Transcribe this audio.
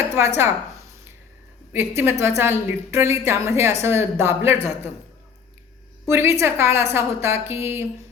व्यक्तिमत्वाचा लिटरली त्यामध्ये असं दाबलं जातं. पूर्वीचा काळ असा होता की.